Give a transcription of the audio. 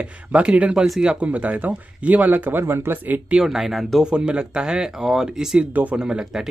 बाकी return policy आपको मैं बता देता हूँ, ये वाला cover OnePlus 8T और 9R दो फोन में लगता है और इसी दो फोनों में लगता है।